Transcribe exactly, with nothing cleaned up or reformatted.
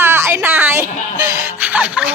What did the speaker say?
ไอ้นาย